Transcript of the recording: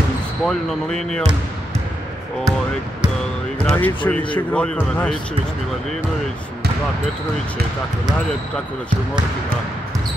Spoljnom linijom, igrači koji igraju godinama, Raičević, Miladinović, dva Petrovića i tako dalje, tako da ćemo morati da